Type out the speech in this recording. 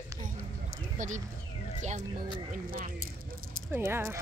But he became more in black. Oh, yeah.